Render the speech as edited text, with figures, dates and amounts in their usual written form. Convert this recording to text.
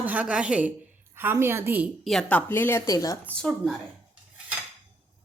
भाग आहे हा मी आधी या तापलेल्या तेलात सोडणार आहे.